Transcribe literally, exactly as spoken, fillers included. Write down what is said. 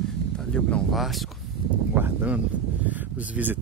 Tá ali o Grão Vasco, guardando os visitantes.